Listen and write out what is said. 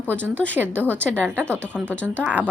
পর্যন্ত সেদ্ধ হচ্ছে ডালটা ততক্ষণ পর্যন্ত আবার।